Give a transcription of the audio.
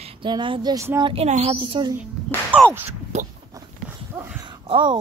Then I have this knot, and I have this sort of. Oh! Oh!